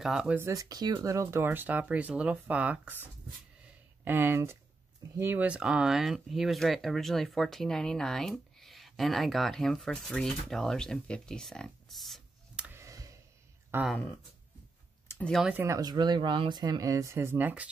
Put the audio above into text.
Got was this cute little doorstopper. He's a little fox, and he was originally $14.99, and I got him for $3.50. The only thing that was really wrong with him is his neck's